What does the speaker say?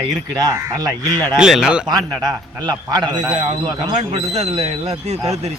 இருக்குடா, நல்லா இல்லடா, இல்ல, நல்லா பாடினடா, நல்லா பாடலடா. அவங்க கமெண்ட் பண்றது அதுல எல்லாத்தையும் கருத்தரிச்சு.